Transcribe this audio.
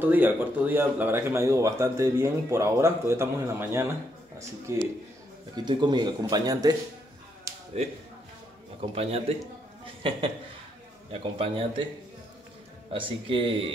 El cuarto día, la verdad que me ha ido bastante bien por ahora. Todavía estamos en la mañana, así que aquí estoy con mi acompañante. ¿Eh? Mi acompañante. Mi acompañante. Así que